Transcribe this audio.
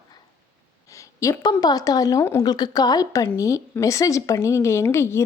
எப்போ பார்த்தாலும் உங்களுக்கு கால் பண்ணி மெசேஜ் பண்ணி நீங்கள் எங்கே